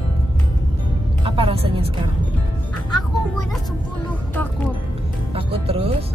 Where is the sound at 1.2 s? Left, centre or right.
Centre.